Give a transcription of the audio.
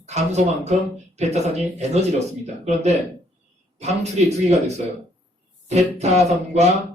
감소만큼 베타선이 에너지를 얻습니다. 그런데 방출이 두 개가 됐어요. 베타선과